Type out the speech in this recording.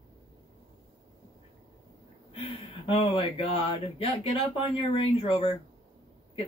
Oh my God. Yeah, get up on your Range Rover. Get